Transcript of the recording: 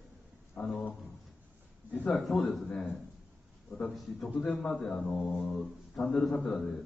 実は今日ですね、私直前までチャンネル桜で。